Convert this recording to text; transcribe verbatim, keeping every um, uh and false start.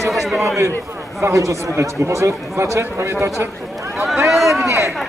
Zaśpiewamy Zachodź o słoneczku. Może znacie? Pamiętacie? No pewnie.